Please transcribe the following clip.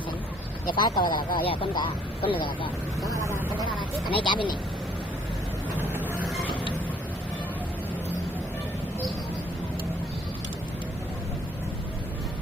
ये पार्क का वगैरह का या कौन का कौन वगैरह का नहीं, क्या भी नहीं।